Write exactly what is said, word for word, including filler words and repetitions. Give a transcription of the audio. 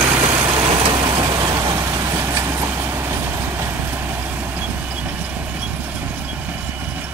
(no speech)